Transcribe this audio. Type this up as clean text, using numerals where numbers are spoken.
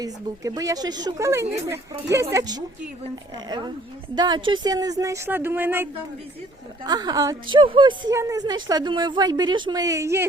Фейсбуці, бо я щось шукала і не знаю. Є, В Фейсбуке и в Инстаграм есть. Да, щось я не знайшла, думаю, Дам визитку, там Ага, чогось я не знайшла. Думаю, в Вайбері ж ми є.